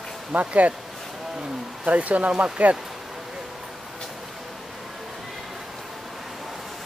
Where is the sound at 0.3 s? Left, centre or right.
Right.